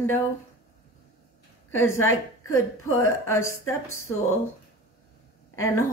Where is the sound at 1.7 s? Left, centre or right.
Centre.